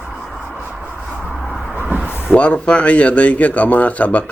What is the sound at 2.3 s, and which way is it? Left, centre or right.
Speech, left.